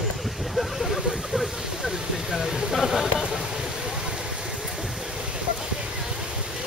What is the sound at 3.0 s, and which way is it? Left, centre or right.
Speech, centre.